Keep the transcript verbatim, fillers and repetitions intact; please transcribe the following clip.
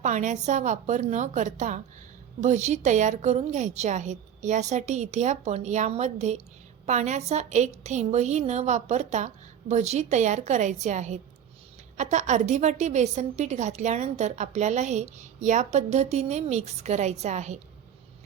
पाण्याचा वापर न करता भजी तयार करून घ्यायचे आहेत. यासाठी इथे आपण यामध्ये पाण्याचा एक थेंबही न वापरता भजी तयार करायचे आहेत. आता अर्धी वाटी बेसन पीठ घातल्यानंतर आपल्याला हे या पद्धतीने मिक्स करायचं आहे.